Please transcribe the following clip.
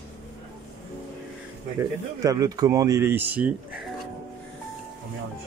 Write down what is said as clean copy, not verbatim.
Le tableau de commande, il est ici.